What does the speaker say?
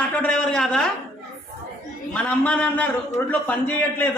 Auto driver కాదా? మన అమ్మ నాన్న రోడ్లో పని చేయట్లేదా?